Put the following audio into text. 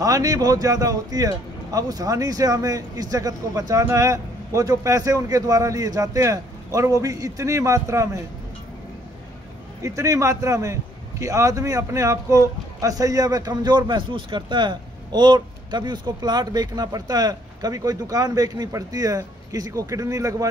हानि बहुत ज़्यादा होती है। अब उस हानि से हमें इस जगत को बचाना है। वो जो पैसे उनके द्वारा लिए जाते हैं और वो भी इतनी मात्रा में कि आदमी अपने आप को असह्य व कमज़ोर महसूस करता है और कभी उसको प्लाट बेचना पड़ता है, कभी कोई दुकान बेचनी पड़ती है, किसी को किडनी लगवा।